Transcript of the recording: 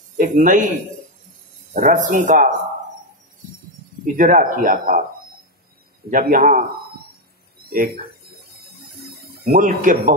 एक नई रस्म का इजरा किया था, जब यहाँ एक मुल्क के।